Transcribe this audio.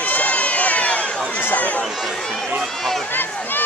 Can Aiden cover him?